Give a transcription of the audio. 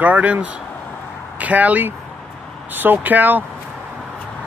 Gardens, Cali, SoCal.